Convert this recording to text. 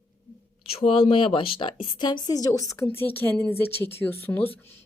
çoğalmaya başlar. İstemsizce o sıkıntıyı kendinize çekiyorsunuz.